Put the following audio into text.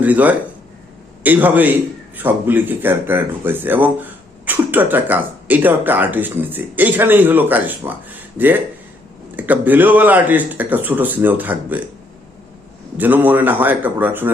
হৃদয় এইভাবেই সবগুলিকে ক্যারেক্টারে ঢুকাইছে এবং ছোট্ট একটা কাজ, এটাও একটা আর্টিস্ট নিচ্ছে। এইখানেই হলো কারিশমা, যে একটা ভ্যালুয়েবল আর্টিস্ট একটা ছোট সিনেও থাকবে, যেন মনে না হয় একটা প্রোডাকশনের।